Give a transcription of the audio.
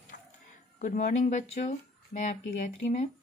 Good morning बच्चों, मैं आपकी गायत्री मैम।